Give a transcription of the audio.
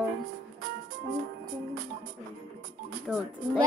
Go.